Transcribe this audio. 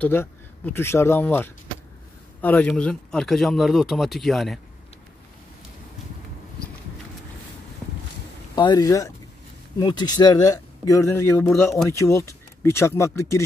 Da bu tuşlardan var. Aracımızın arka camları da otomatik yani. Ayrıca Multix'lerde gördüğünüz gibi burada 12 volt bir çakmaklık giriş.